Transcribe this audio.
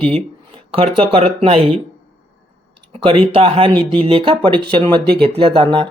खर्च करत नाही करिता हा निधी लेखापरीक्षण मध्ये घेतल्या जाणार.